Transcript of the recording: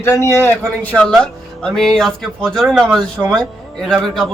এটা নিয়ে এখন ইনশাআল্লাহ আমি আজকে ফজরের নামাজের সময় এই ডাবের কাপড়।